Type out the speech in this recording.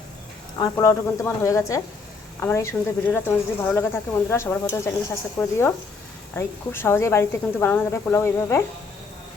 আমার পোলাওটা কিন্তু আমার হয়ে গেছে। আমার এই সুন্দর ভিডিওটা তোমার যদি ভালো লাগে থাকে বন্ধুরা, সবার প্রথমে চ্যানেলকে সাবস্ক্রাইব করে দিও। আর এই খুব সহজেই বাড়িতে কিন্তু বানানো যাবে পোলাও এইভাবে।